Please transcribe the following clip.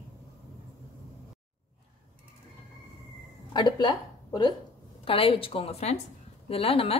அடுப்பில் ஒரு கடாய் வச்சுக்கோங்க ஃப்ரெண்ட்ஸ். இதில் நம்ம